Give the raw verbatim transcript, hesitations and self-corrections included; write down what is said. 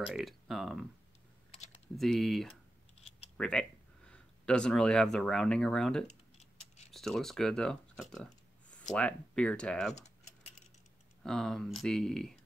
Right. Um, the rivet doesn't really have the rounding around it. Still looks good though. It's got the flat beer tab. Um, the